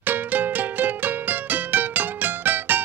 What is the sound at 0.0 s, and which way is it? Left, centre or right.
Music, right.